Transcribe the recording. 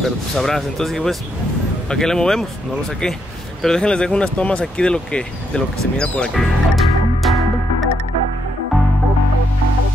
Pero tú sabrás. Entonces dije, pues, ¿para qué le movemos? No lo saqué. Pero déjenles dejo unas tomas aquí de lo que se mira por aquí.